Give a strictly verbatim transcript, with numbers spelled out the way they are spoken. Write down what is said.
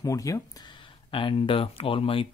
Mode here, and uh, all my